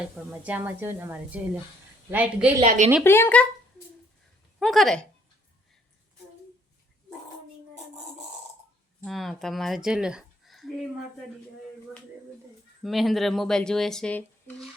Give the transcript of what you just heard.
પણ મજામાં જો ને. અમારે જોઈ લો, લાઈટ ગઈ લાગે નહીં પ્રિયંકા? શું કરે? હા, તમારે જોઈ લો, મહેન્દ્ર મોબાઈલ જોવે છે.